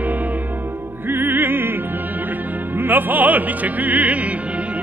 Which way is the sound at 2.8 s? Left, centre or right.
Right.